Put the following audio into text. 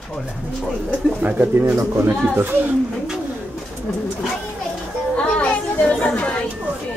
Hola. Acá tienen los conejitos.